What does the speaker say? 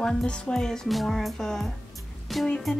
One this way is more of a dewy finish.